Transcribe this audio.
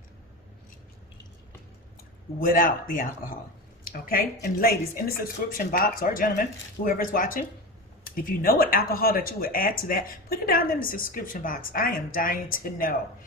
Without the alcohol. Okay? And ladies, in the subscription box, or gentlemen, whoever's watching, if you know what alcohol that you would add to that, put it down in the subscription box. I am dying to know.